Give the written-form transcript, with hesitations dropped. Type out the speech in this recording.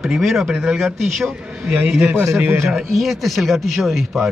Primero apretar el gatillo y después hacer funcionar. Y este es el gatillo de disparo.